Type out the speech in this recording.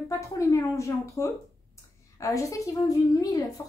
Pas trop les mélanger entre eux. Je sais qu'ils vendent une huile.